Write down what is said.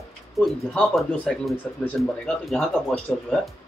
तो यहाँ पर जो साइक्लोनिक सर्कुलेशन बनेगा तो यहाँ का मॉइस्चर जो है